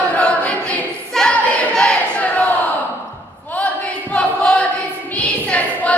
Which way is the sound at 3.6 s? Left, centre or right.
Centre.